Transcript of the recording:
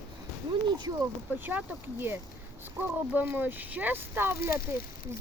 Ну нічого, початок є. Скоро будемо ще ставляти.